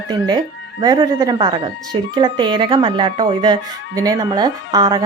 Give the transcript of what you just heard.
വേറൊരു തരം പാറകം, ശരിക്കുള്ള തേരകമല്ല കേട്ടോ ഇത്. ഇതിനെ നമ്മൾ പാറകം.